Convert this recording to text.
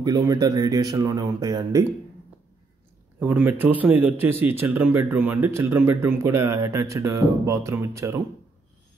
Kilometre రేడియేషన్లోనే ఉంటాయండి. ఇప్పుడు మీరు చూస్తున్న ఇది వచ్చేసి చిల్డ్రన్ బెడ్రూమ్ అండి. చిల్డ్రన్ బెడ్రూమ్ కూడా అటాచ్డ్ బాత్రూమ్ ఇచ్చారు.